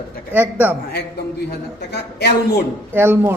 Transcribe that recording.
টাকা। একদম। হ্যাঁ, একদম 2000 টাকা। অ্যালমন্ড। অ্যালমন্ড।